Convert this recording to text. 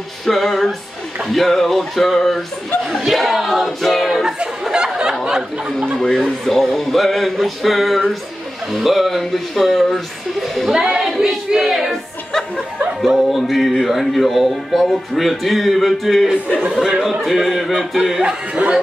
Chairs, yellow chairs, yellow chairs. Fighting with all language fears, language fears, Language fears. Don't be angry of our creativity, creativity.